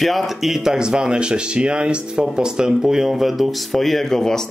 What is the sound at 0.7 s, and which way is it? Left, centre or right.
Speech, centre.